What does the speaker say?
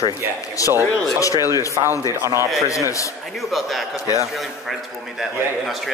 Yeah. So really? Australia was founded on our prisoners. Yeah. I knew about that because my Australian friend told me that like in Australia.